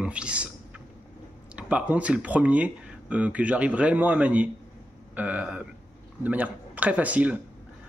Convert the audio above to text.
Mon fils. Par contre, c'est le premier que j'arrive réellement à manier de manière très facile.